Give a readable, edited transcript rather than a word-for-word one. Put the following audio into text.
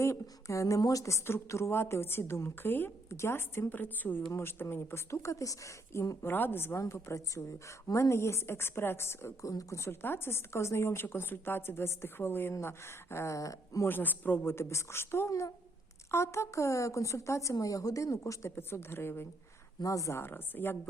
Ви не можете структурувати оці думки, я з цим працюю. Ви можете мені постукатись і рада з вами попрацюю. У мене є експрес-консультація, така ознайомча консультація 20-хвилинна, можна спробувати безкоштовно. А так консультація моя годину коштує 500 гривень на зараз. Якби.